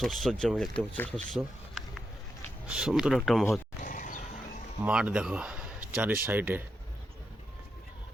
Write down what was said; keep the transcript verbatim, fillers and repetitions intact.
শস্যর জমি দেখতে পাচ্ছ, শস্য, সুন্দর একটা মহৎ মাঠ দেখো চারি সাইডে।